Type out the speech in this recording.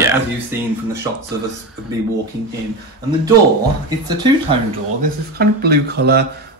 As you've seen from the shots of us, of me walking in. And the door, it's a two-tone door. There's this kind of blue colour.